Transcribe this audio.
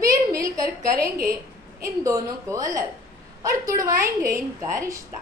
मिलकर करेंगे इन दोनों को अलग और तुड़वाएंगे इनका रिश्ता।